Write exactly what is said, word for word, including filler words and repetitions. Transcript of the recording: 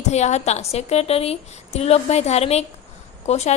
થયા હતા. સેક્રેટરી ત્રિલોકભાઈ ધાર્મિક, કોષા.